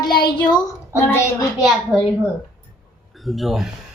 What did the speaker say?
એટલે આવી ગયો. જયદીપે આ ભર્યું. જો.